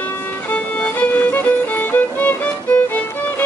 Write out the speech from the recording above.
(no speech)